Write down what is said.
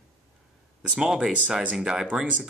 The small base sizing die brings the